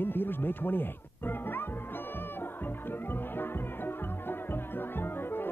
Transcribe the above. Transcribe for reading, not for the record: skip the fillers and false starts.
In theaters May 28th.